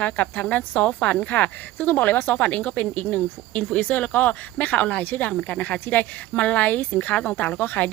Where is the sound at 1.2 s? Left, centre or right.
Left.